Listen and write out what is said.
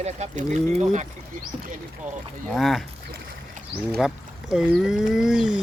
นะครับเดี๋ยวไปซื้อเขาหัก แค่นี้พอ มา ดูครับ เอ้ย